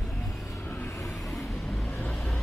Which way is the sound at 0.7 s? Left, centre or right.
Left.